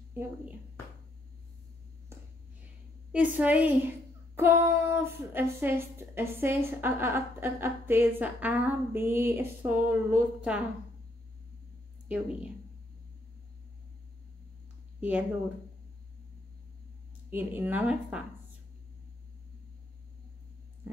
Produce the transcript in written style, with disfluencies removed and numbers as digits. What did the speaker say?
Eu ia. Isso aí, com certeza absoluta, eu ia. E é duro. E não é fácil.